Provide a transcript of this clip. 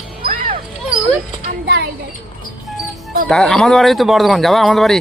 তা আমাদের বাড়ি তো বর্ধমান যাবা, আমাদের বাড়ি।